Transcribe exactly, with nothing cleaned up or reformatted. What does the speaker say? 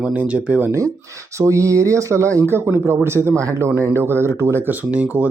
నేను చెప్పేవన్నీ. సో ఈ ఏరియాస్లలో ఇంకా కొన్ని ప్రాపర్టీస్ అయితే మా హ్యాండ్లో ఉన్నాయండి. ఒక దగ్గర టూ ఎకర్స్ ఉంది, ఇంకొక.